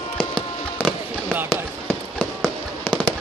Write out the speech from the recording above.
長い。